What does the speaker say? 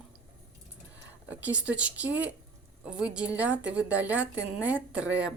Кісточки виділяти, видаляти не треба.